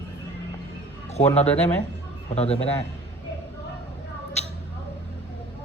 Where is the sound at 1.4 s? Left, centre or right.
Centre.